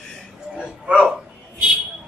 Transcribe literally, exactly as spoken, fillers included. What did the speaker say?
पळो.